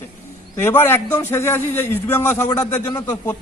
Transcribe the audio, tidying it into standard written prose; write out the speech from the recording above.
তো এবার একদম শেষে আসি যে ইস্ট বেঙ্গল সাপোর্টারদের জন্য। তো।